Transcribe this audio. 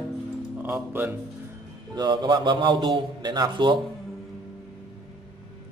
Open. Rồi các bạn bấm auto để nạp xuống.